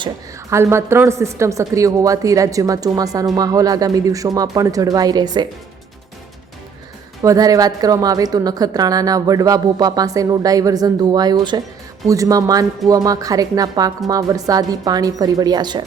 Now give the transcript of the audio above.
છે. હાલમાં ત્રણ સિસ્ટમ સક્રિય હોવાથી રાજ્યમાં ચોમાસાનો માહોલ આગામી દિવસોમાં પણ જળવાઈ રહેશે. વધારે વાત કરવામાં આવે તો નખત્રાણાના વડવા ભોપા પાસેનો ડાયવર્ઝન ધોવાયો છે. ભુજમાં માનકુવામાં ખારેકના પાકમાં વરસાદી પાણી ફરી વળ્યા છે.